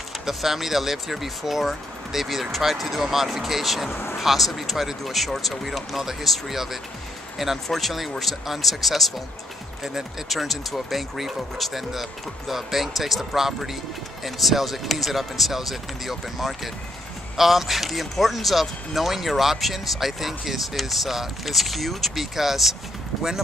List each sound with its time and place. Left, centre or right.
0.2 s speech: centre
3.9 s speech: left
4.2 s speech: centre